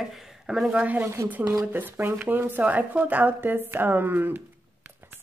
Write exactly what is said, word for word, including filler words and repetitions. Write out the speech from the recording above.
I'm gonna go ahead and continue with the spring theme. So I pulled out this um,